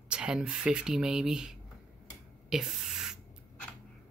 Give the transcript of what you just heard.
1050 maybe, if.